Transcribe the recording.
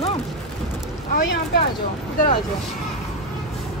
आओ यहाँ पे आ जाओ, इधर आ जाओ।